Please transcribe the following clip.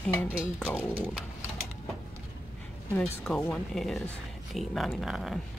And a gold. And this gold one is $8.99.